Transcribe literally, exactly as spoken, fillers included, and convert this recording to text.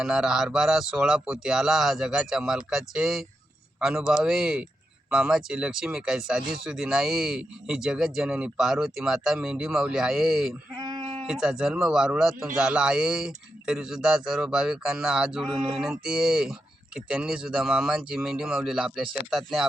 येणारा हरभरा सोळा पोती आला. हा जगाच्या मालकाचे अनुभवे. मामाची लक्ष्मी काही साधी सुधी नाही. ही जगत जननी पार्वती माता मेंढी माऊली आहे. हिचा जन्म वारुळातून झाला आहे. तरी सुद्धा सर्व भाविकांना हात जोडून विनंती आहे की त्यांनी सुद्धा मामांची मेंढी माऊलीला आपल्या शेतात.